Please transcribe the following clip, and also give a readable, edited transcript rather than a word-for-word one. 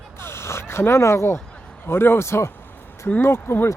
다 가난하고 어려워서 등록금을